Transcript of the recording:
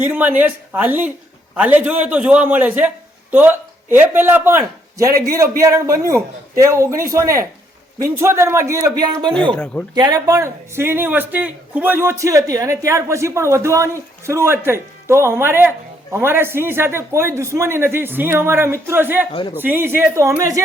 ગીરમાં નેસ હાલે જોઈએ તો જોવા મળે છે. તો એ પહેલા પણ જ્યારે ગીર અભયારણ્ય બન્યું, તે 1975માં ગીર અભયારણ્ય બન્યું ત્યારે પણ સિંહની વસ્તી ખૂબ જ ઓછી હતી અને ત્યાર પછી પણ વધવાની શરૂઆત થઈ. તો અમારે સિંહ સાથે કોઈ દુશ્મની નથી. સિંહ અમારા મિત્રો છે. સિંહ છે તો અમે છે.